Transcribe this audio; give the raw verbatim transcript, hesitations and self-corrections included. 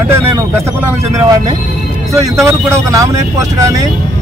అంటే నేను బెస్త కులానికి చెందిన వాడిని. సో ఇంతవరకు కూడా ఒక నామినేట్ పోస్ట్ కానీ.